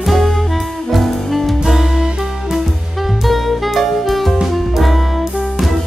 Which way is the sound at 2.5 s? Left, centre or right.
Centre.